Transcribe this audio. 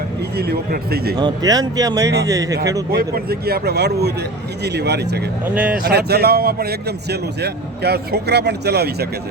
Easily operate થઈ જાય. હા, ત્યાં ને ત્યાં મળી જાય છે ખેડૂત મિત્રો. કોઈ પણ જગ્યાએ આપણે વાળવું હોય તો ઇઝીલી વારી શકે. અને અને સાથે ચલાવવામાં પણ એકદમ સહેલું છે કે આ છોકરા પણ ચલાવી શકે છે.